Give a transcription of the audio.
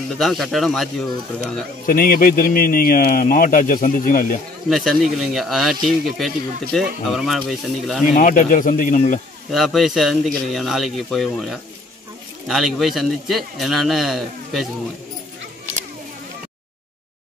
தான் கட்டடம் மாற்றி விட்ருக்காங்க. சரி, நீங்கள் போய் திரும்பி நீங்கள் மாவட்ட ஆட்சியர் சந்திச்சிங்களா இல்லையா? இன்னும் சந்திக்கலைங்க. அதான் டிவிக்கு பேட்டி கொடுத்துட்டு அப்புறமா போய் சந்திக்கலாம். நீங்கள் மாவட்ட ஆட்சியர் சந்திக்கணும்ல? அதான் போய் சந்திக்கிறீங்க. நாளைக்கு போயிடுவோங்க. நாளைக்கு போய் சந்தித்து என்னென்னு பேசுவோங்க.